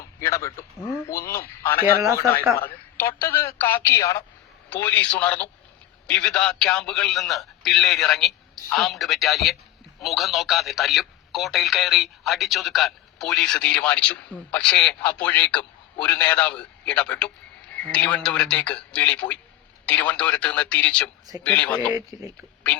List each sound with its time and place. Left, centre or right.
0.2 s speech: centre
2.1 s speech: centre
2.6 s telephone: centre
3.2 s speech: centre
21.8 s speech: centre